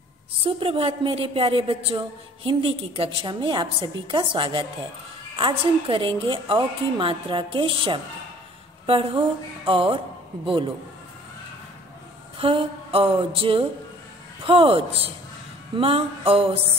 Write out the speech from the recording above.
सुप्रभात मेरे प्यारे बच्चों, हिंदी की कक्षा में आप सभी का स्वागत है। आज हम करेंगे औ की मात्रा के शब्द। पढ़ो और बोलो। फ औ ज फौज, म औ।